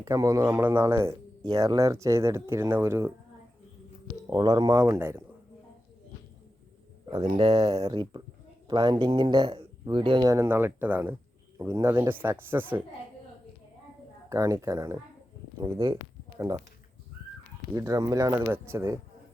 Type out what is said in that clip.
കാണിക്കാൻ പോകുന്നത് നമ്മൾ നാളെ എയർ ലെയർ ചെയ്തെടുത്തിരുന്ന ഒരു ഒളർമാവുണ്ടായിരുന്നു. അതിന്റെ റീപ്ലാന്റിങ്ങിന്റെ വീഡിയോ ഞാൻ നാളെ ഇട്ടതാണ്. ഇന്നതിന്റെ സക്സസ് കാണിക്കാനാണ്. ഇത് കണ്ടോ, ഈ ഡ്രമ്മിലാണത് വെച്ചത്.